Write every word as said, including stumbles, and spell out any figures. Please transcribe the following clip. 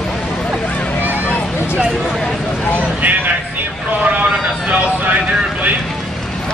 And I see him crawling out on the south side there, I believe.